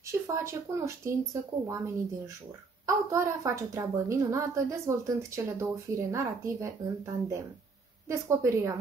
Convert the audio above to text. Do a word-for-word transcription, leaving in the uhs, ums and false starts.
Și face cunoștință cu oamenii din jur. Autoarea face o treabă minunată, dezvoltând cele două fire narative în tandem. Descoperirea.